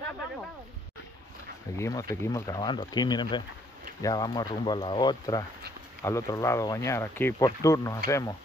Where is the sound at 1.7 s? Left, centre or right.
Centre.